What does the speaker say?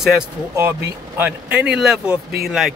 Successful or be on any level of being like.